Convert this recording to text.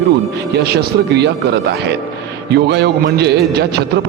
फिरून या शस्त्रक्रिया करत आहेत. योगायोग म्हणजे ज्या छत्रपती